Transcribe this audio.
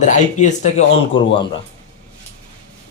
আইপিএসটাকে on করব আমরা।